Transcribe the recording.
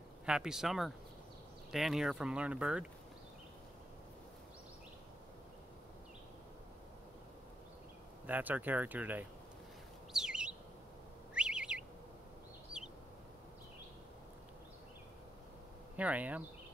Happy summer. Dan here from Learn a Bird. That's our character today. Here I am.